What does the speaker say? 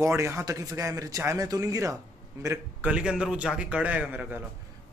God, यहाँ तक ही फेंका है, मेरे चाय में तो नहीं गिरा, मेरे गले के अंदर वो जाके कड़ आएगा मेरा गला।